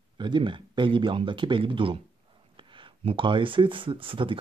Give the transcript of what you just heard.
Öyle değil mi? Belli bir andaki belli bir durum. Mukayese statik.